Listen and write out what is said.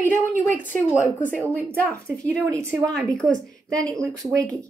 You don't want your wig too low because it'll look daft. If you don't want it too high, because then it looks wiggy.